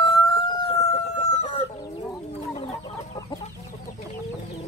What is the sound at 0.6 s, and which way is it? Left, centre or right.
Chicken, left.